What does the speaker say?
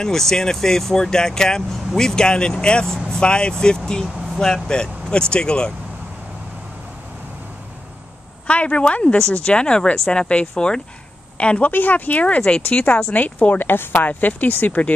With SantaFeFord.com, we've got an F550 flatbed. Let's take a look. Hi everyone, this is Jen over at Santa Fe Ford, and what we have here is a 2008 Ford F550 Super Duty.